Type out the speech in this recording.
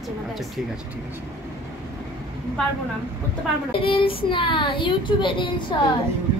আচ্ছা ঠিক আছে, ঠিক আছে। পারবো না, করতে পারবো না। রিলস না, ইউটিউবে রিলস হয়।